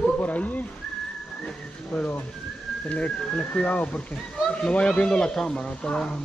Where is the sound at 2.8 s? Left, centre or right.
Left.